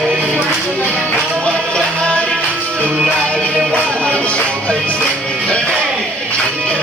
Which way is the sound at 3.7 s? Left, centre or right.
Centre.